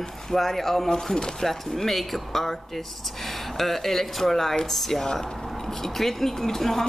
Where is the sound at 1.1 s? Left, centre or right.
Left.